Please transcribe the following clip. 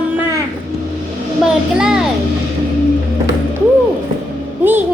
มา เปิดกันเลย นี่.